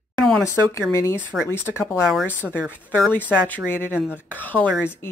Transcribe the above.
You're going to want to soak your minis for at least a couple hours so they're thoroughly saturated and the color is